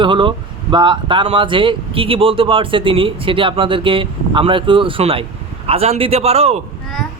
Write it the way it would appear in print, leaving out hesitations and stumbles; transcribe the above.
হলো বা তার মাঝে কি কি বলতে পারছে তিনি, সেটি আপনাদেরকে আমরা একটু শোনাই। আজান দিতে পারো? হ্যাঁ।